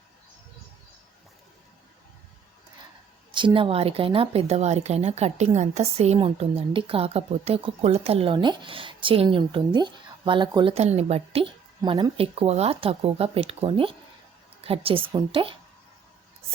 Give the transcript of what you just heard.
చిన్నవారికైనా పెద్దవారికైనా cutting అంతా same ఉంటుందండి. కాకపోతే ఒక కొలతల్లోనే చేంజ్ ఉంటుంది. వాళ్ళ కొలతల్ని బట్టి మనం ఎక్కువగా తక్కువగా పెట్టుకొని కట్ చేసుకుంటే.